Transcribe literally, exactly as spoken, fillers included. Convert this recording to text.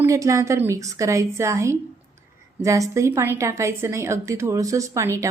घेतल्यानंतर मिक्स करायचं आहे. जास्तही पाणी टाकायचं नाही, अगदी थोडंसंच पाणी टाक.